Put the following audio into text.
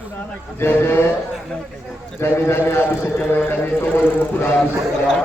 जे जे ज्यांनी ज्यांनी अभिषेक केला त्यांनी समोर येऊन पुढे अभिषेक करावा.